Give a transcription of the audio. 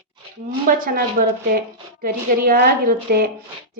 ತುಂಬ ಚೆನ್ನಾಗಿ ಬರುತ್ತೆ, ಗರಿ ಗರಿಯಾಗಿರುತ್ತೆ.